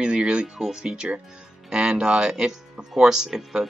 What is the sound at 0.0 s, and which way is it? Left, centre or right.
Music, centre.